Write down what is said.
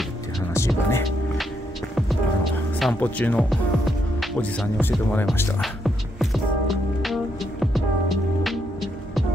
っていう話がね、散歩中のおじさんに教えてもらいました。